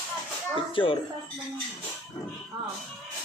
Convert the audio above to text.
Picture.